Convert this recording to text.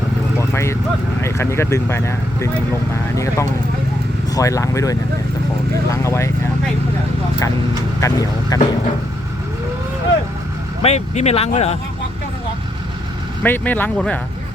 เดี๋ยวบอกไฟไอ้คันนี้ก็ดึงไปนะ ดึงลงมาอันนี้ก็ต้อง คอยล้างไว้ด้วยเนี่ยตะขอมีล้างเอาไว้นะ กันเหนียวกันเหนียว ไม่พี่ไม่ล้างไว้เหรอ ไม่ล้างวนไว้เหรอ?